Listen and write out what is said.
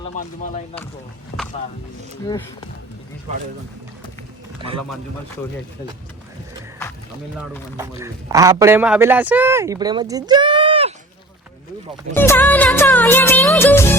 మళ్ళీ మంజుమల అయిందనుకో, తీసి పడేది. మళ్ళీ మంజుమ్మల్ స్టోరీ అవుతుంది, తమిళనాడు మంజుమ్మల్. అప్పుడేమో అభిలాష్, ఇప్పుడేమో జిజ్జు. కాయమెంగు.